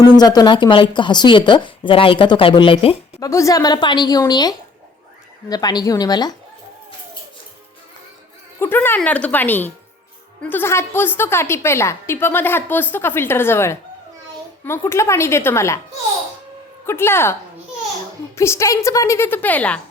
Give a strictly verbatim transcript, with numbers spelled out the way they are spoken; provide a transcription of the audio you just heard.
बोलून जातो ना की मला इतकं हसू येतं. जरा ऐका तो काय बोललाय ते. बाबू, जा मला पाणी घेऊन ये. जा पाणी घेऊन ये मला. कुठून आणणार तू पाणी? तुझा हात पोचतो का टिपेला? टिपामध्ये हात पोचतो का फिल्टर जवळ? मग कुठलं पाणी देतो मला? कुठलं? फिश टँकचं पाणी देतो प्यायला?